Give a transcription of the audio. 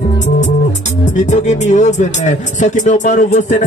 Me deu game over, né? Só que, meu mano, você não